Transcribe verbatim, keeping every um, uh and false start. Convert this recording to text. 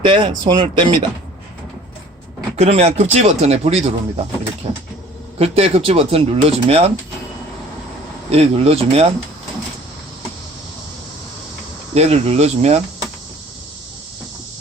때 손을 뗍니다. 그러면 급지 버튼에 불이 들어옵니다. 이렇게. 그때 급지 버튼 눌러주면, 얘 눌러주면, 얘를 눌러주면.